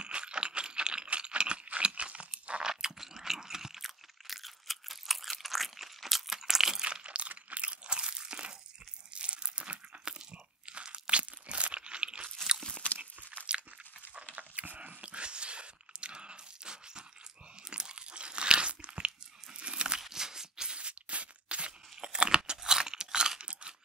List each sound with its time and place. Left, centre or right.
0.0 s rattle: right
2.4 s crunch: right
2.7 s crunch: centre
6.8 s crunch: right
14.3 s biting: right
17.6 s crunch: right
20.0 s shuffle: centre
20.8 s crunch: right